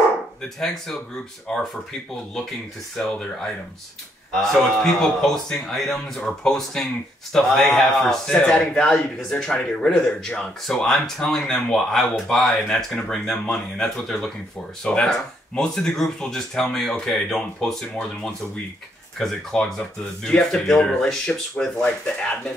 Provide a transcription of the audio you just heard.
The tag sale groups are for people looking to sell their items. So it's people posting items or posting stuff they have for sale. So that's adding value because they're trying to get rid of their junk. So I'm telling them what I will buy, and that's going to bring them money, and that's what they're looking for. So that's most of the groups will just tell me, okay, don't post it more than once a week because it clogs up the news Do you have to build relationships with like the admin?